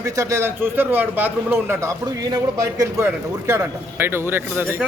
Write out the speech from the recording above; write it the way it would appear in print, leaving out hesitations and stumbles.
కనిపించట్లేదని చూస్తే వాడు బాత్రూంలో ఉండంట. అప్పుడు ఈయన కూడా బయటకు వెళ్ళిపోయాడంట, ఉరికాడంట. బయట ఊరు ఎక్కడ? ఎక్కడ?